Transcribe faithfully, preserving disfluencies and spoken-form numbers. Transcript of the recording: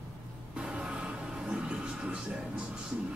Windows presents.